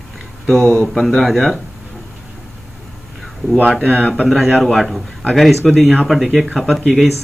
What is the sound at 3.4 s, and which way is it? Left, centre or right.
Speech, right.